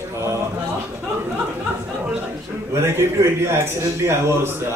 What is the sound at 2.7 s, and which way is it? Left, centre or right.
A man's voice, right.